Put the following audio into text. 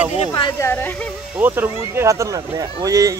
वो पास जा रहा है, वो तरबूज के खातर लड़ रहे हैं। वो ये।